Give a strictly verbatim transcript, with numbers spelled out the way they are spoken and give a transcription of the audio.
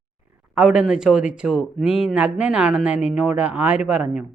അവിടുന്ന് ചോദിച്ചു, നീ നഗ്നനാണെന്ന് നിന്നോട് ആര് പറഞ്ഞു?